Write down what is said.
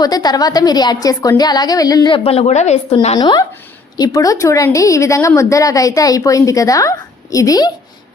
పోతే తర్వాత మీరు యాడ్ చేసుకోండి. అలాగే వెల్లుల్లి రెబ్బలు కూడా వేస్తున్నాను. ఇప్పుడు చూడండి, ఈ విధంగా ముద్దలాగా అయితే అయిపోయింది కదా ఇది.